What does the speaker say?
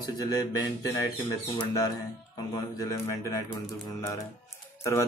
से जिले बेंटोनाइट के महत्वपूर्ण भंडार हैं? कौन कौन से जिले में बेंटोनाइट के महत्वपूर्ण भंडार हैं? सर्वाधिक।